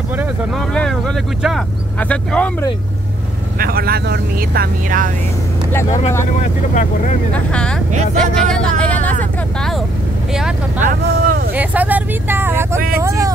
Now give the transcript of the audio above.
Por eso, no hablé, solo escuchá. Hacete hombre. Mejor la Normita, mira, ve. La Norma tiene buen estilo para correr, mira. Ajá. Es que ella lo hace trotado. Ella va trotado. Vamos. Esa Normita va con todo.